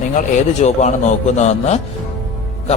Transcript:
നിങ്ങൾ ഏത് ജോബാണ് നോക്കുന്നതെന്ന്.